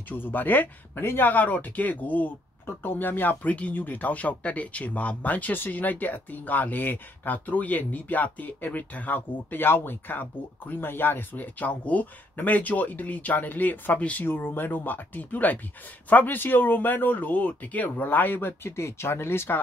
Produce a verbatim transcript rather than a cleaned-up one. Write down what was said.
ကြိုဆိုပါတယ်။မနေ့ညကတော့တကယ့်ကိုတော်တော်များများ breaking news တွေတောက်လျှောက်တက်တဲ့အချိန်မှာ Manchester United အသင်းကလည်းဒါသူတို့ရဲ့နည်းပြသစ် Erik ten Hag ကိုတရားဝင်ခန့်အပ်ဖို့ agreement ရတယ်ဆိုတဲ့အကြောင်းကိုနာမည်ကျော် Italy journalist Fabrizio Romano မှာအတည်ပြုလိုက်ပြီ။ Fabrizio Romano လို့တကယ် reliable ဖြစ်တဲ့ journalist က